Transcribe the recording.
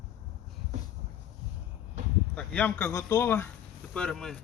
Так, ямка готова. Тепер ми